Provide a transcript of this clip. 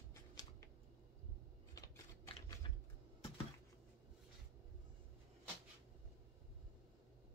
(no speech)